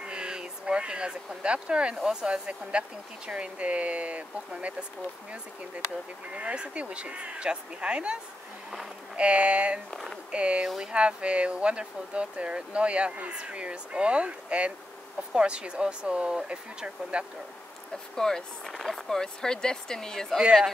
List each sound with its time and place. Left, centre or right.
0.0 s speech: centre
6.3 s speech: right
18.1 s speech: centre